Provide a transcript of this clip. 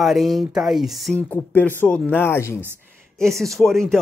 45 personagens. Esses foram então.